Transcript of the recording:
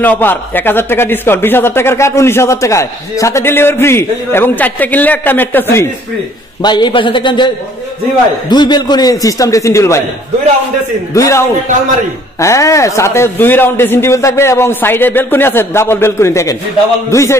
Offer 1000 টাকা discount, 20,000 টাকার কাঠ 19,000 টাকায়, সাথে ডেলিভারি ফ্রি এবং চারটে কিনলে একটা ম্যাট্রেস ফ্রি। ভাই এই পাশে দেখলেন যে জি ভাই দুই balcony system dressing table ভাই, দুই রাউন্ড ড্রেসিং, দুই রাউন্ড আলমারি, হ্যাঁ সাথে দুই round dressing table থাকবে এবং সাইডে বেলকনি আছে, ডাবল বেলকনি দেখেন দুই।